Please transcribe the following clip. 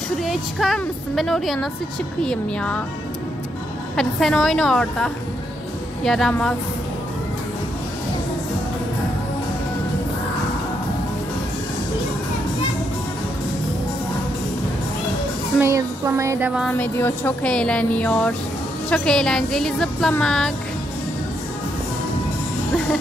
Şuraya çıkar mısın? Ben oraya nasıl çıkayım ya? Hadi sen oyna orada. Yaramaz. Sümeyye zıplamaya devam ediyor. Çok eğleniyor. Çok eğlenceli zıplamak.